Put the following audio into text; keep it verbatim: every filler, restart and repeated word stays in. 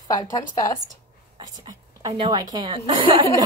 Five times fast. I, I, I know I can't. I know.